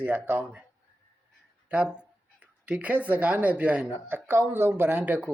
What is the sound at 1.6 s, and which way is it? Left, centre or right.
Speech, centre.